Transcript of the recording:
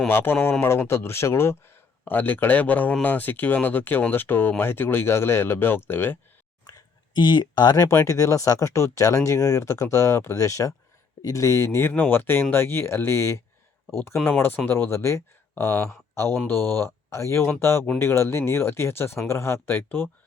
ಮಾಪನವನ್ನು ಮಾಡುವಂಥ ದೃಶ್ಯಗಳು ಅಲ್ಲಿ ಕಳೆಯ ಬರಹವನ್ನು ಸಿಕ್ಕಿವೆ ಅನ್ನೋದಕ್ಕೆ ಒಂದಷ್ಟು ಮಾಹಿತಿಗಳು ಈಗಾಗಲೇ ಲಭ್ಯವಾಗ್ತವೆ. ಈ ಆರನೇ ಪಾಯಿಂಟ್ ಇದೆಯಲ್ಲ, ಸಾಕಷ್ಟು ಚಾಲೆಂಜಿಂಗ್ ಆಗಿರ್ತಕ್ಕಂಥ ಪ್ರದೇಶ. ಇಲ್ಲಿ ನೀರಿನ ಕೊರತೆಯಿಂದಾಗಿ ಅಲ್ಲಿ ಉತ್ಖನನ ಮಾಡೋ ಸಂದರ್ಭದಲ್ಲಿ ಆ ಒಂದು ಅಗೆಯುವಂಥ ಗುಂಡಿಗಳಲ್ಲಿ ನೀರು ಅತಿ ಹೆಚ್ಚಾಗಿ ಸಂಗ್ರಹ ಆಗ್ತಾ ಇತ್ತು.